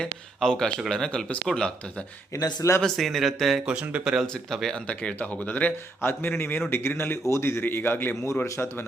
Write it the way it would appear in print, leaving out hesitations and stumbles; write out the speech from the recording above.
ಅವಕಾಶಗಳನ್ನು ಕಲ್ಪಿಸ್ಕೊಡ್ಲಾಗ್ತದೆ. ಇನ್ನು ಸಿಲೆಬಸ್ ಏನಿರುತ್ತೆ, ಕ್ವಶನ್ ಪೇಪರ್ ಎಲ್ಲಿ ಸಿಗ್ತವೆ ಅಂತ ಕೇಳ್ತಾ ಹೋಗೋದಾದ್ರೆ, ಆದ್ಮೇಲೆ ನೀವೇನು ಡಿಗ್ರಿನಲ್ಲಿ ಓದಿದಿರಿ ಈಗಾಗಲೇ 3 ವರ್ಷ ಅಥವಾ.